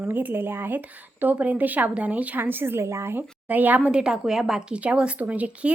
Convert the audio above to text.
घेतलेल्या आहेत. तोपर्यंत साबुदाणाही छान शिजलेला आहे. तर यामध्ये टाकूया बाकीच्या वस्तू, म्हणजे खीर.